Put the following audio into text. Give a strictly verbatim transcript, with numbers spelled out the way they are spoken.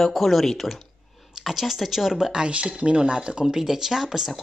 Coloritul. Această ciorbă a ieșit minunată, cu un pic de ceapă sau cu